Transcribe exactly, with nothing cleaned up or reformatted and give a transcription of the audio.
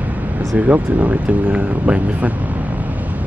Ở dưới gốc thì nó phải chừng bảy mươi phân.